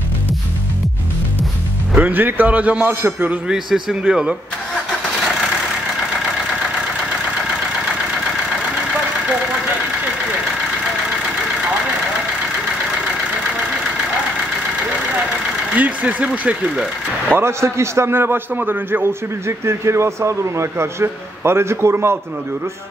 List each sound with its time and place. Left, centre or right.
2.0 s a man's voice: right
3.4 s a man's voice: centre
15.7 s vehicle: right
16.4 s a man's voice: centre
17.3 s a man's voice: right